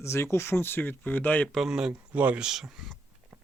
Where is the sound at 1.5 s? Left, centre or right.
Centre.